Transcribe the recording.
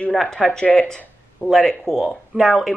Do not touch it. Let it cool. Now, it